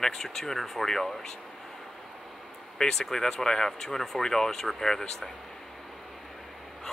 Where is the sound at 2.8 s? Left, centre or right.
Centre.